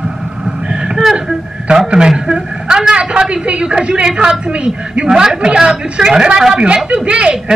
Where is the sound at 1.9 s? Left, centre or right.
Centre.